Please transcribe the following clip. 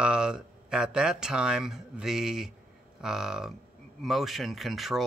At that time, the motion control